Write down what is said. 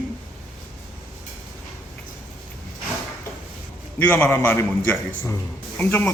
네가 말한 말이 뭔지 알겠어. 엄청.